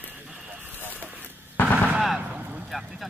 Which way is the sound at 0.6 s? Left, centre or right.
Right.